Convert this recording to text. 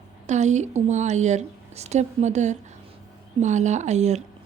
ತಾಯಿ Uma Iyer, step mother Mala Iyer.